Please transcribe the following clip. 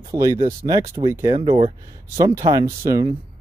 Hopefully this next weekend or sometime soon.